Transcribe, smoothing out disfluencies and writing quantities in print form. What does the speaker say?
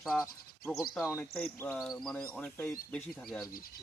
প্রকোপটা অনেকটাই মানে অনেকটাই বেশি থাকে আর কি।